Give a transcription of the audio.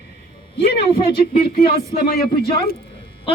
Yine ufacık bir kıyaslama yapacağım.